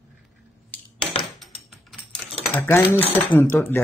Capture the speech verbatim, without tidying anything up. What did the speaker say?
Acá en este punto le